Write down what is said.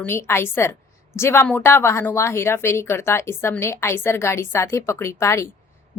Eicher જેવા મોટા વાહનોમાં હેરાફેરી કરતા ઇસમને આઈસર ગાડી સાથે પકડી પાડી.